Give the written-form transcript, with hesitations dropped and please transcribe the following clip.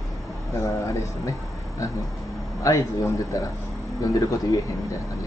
だからあれですよね。合図読んでたら、読んでること言えへんみたいな感じ。